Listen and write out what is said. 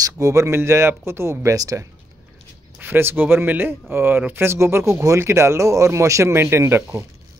गोबर मिल जाए आपको तो वो बेस्ट है। फ्रेश गोबर मिले और फ्रेश गोबर को घोल के डाल दो और मॉइस्चर मेंटेन रखो।